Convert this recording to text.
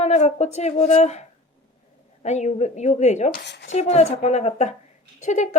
같고 7보다, 아니, 요배죠. 7보다 작거나 같다. 최대값.